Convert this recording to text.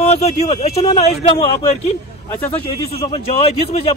5 دۄہ دِیِو حظ۔ أسۍ چھِنہٕ وَنان أسۍ بیٚہمو اَپٲرۍ کِنۍ، اَسہِ ہسا چھِ ADC صٲبَن جاے دِژمٕژ۔